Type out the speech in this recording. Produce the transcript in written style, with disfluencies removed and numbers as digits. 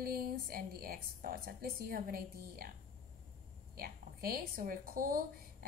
And the XThoughts. At least you have an idea. Yeah, okay, so we're cool.